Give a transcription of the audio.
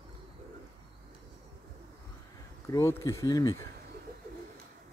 Krótki filmik.